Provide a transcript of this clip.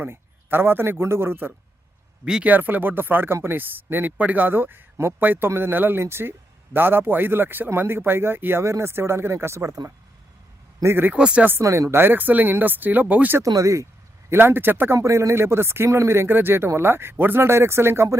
తర్వాత నీ గుండు కొరుకుతారు. Be careful about the fraud companies. నేను ఇప్పటి కాదు, 39 నెలల నుంచి దాదాపు 5 లక్షల మందికి పైగా ఈ అవేర్నెస్ తేవడానికి నేను కష్టపడుతున్నా. మీకు రిక్వెస్ట్ చేస్తున్నా నేను, డైరెక్ట్ సెల్లింగ్ ఇండస్ట్రీలో భవిష్యత్తు ఉన్నది. ఇలాంటి చెత్త కంపెనీలని లేకపోతే స్కీమ్లను మీరు ఎంకరేజ్ చేయడం వల్ల original direct selling company.